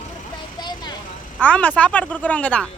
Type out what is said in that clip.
ஆமாம், சாப்பாடு கொடுக்குறவங்க தான்.